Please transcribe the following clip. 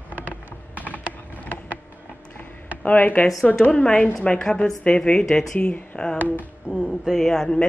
Alright guys, so don't mind my cupboards, they're very dirty. They are